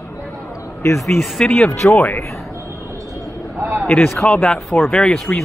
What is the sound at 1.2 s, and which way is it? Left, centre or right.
Speech, centre.